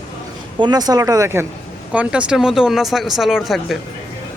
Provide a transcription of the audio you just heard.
ওড়না সালোয়ারটা দেখেন, কন্ট্রাস্টের মধ্যে ওড়না সালোয়ার থাকবে।